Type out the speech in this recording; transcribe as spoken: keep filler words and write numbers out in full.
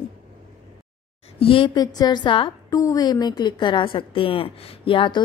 ये पिक्चर्स आप two way में क्लिक करा सकते हैं, या तो।